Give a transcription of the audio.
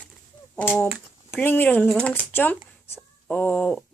블랙미러 점수가 30점,